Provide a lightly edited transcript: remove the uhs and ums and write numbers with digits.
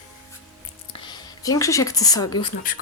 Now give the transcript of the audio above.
Większość akcesoriów, np.